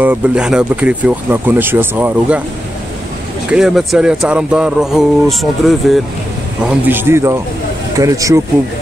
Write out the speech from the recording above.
باللي حنا بكري في وقتنا كنا شوية صغار وكاع، كايامات التالية تاع رمضان نروحوا centre-ville، نروحوا مدينة جديدة، كانت شوبو.